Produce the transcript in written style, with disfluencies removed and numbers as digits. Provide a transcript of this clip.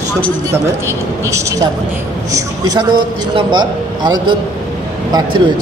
সবুজ বোতামে চাপ। এখানেও 3 নাম্বার আরেকজন প্রার্থী রয়েছে।